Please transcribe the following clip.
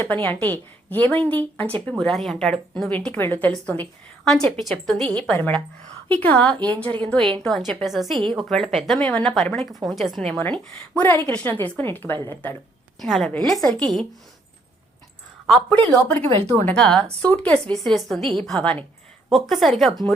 చెప్పని అంటే ఏమైంది అని చెప్పి మురారి అంటాడు. నువ్వు ఇంటికి వెళ్ళు తెలుస్తుంది అని చెప్పి చెప్తుంది పరిమళ. ఇక ఏం జరిగిందో ఏంటో అని చెప్పేసి ఒకవేళ పెద్దమేమన్నా పరిమళకి ఫోన్ చేస్తుందేమోనని మురారి కృష్ణను తీసుకుని ఇంటికి బయలుదేరుతాడు. అలా వెళ్ళేసరికి అప్పుడే లోపలికి వెళ్తూ ఉండగా సూట్ కేసు విసిరేస్తుంది భవాని. ఒక్కసారిగా.